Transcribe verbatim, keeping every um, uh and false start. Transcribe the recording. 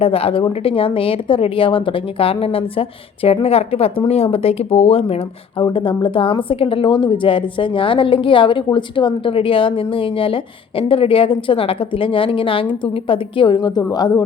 അതുകൊണ്ടിട്ട് ഞാൻ നേരത്തെ റെഡിയാവാൻ തുടങ്ങി. കാരണം എന്താണെന്ന് വെച്ചാൽ ചേട്ടന് കറക്റ്റ് പത്ത് മണിയാകുമ്പോഴത്തേക്ക് പോവുകയും വേണം. അതുകൊണ്ട് നമ്മൾ താമസിക്കണ്ടല്ലോ എന്ന് വിചാരിച്ച് ഞാനല്ലെങ്കിൽ അവർ കുളിച്ചിട്ട് വന്നിട്ട് റെഡിയാകാൻ നിന്ന് കഴിഞ്ഞാൽ എന്റെ റെഡിയാകുന്ന വെച്ചാൽ നടക്കത്തില്ല. ഞാനിങ്ങനെ ആങ്ങി തൂങ്ങി പതുക്കെ ഒരുങ്ങത്തുള്ളൂ. അതുകൊണ്ട്.